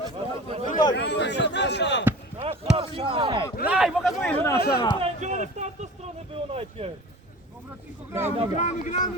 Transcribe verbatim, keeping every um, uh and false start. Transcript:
Graj, pokazuję, że nasza! Ale w tamtą stronę było najpierw. Dobra, gramy, gramy!